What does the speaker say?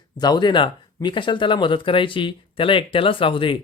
जाऊ दे ना, मी कशाला त्याला मदत करायची, त्याला एकट्यालाच राहू दे.